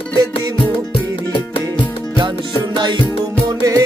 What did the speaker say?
দিমু পিরিতে, গান শুনাইমু মনে।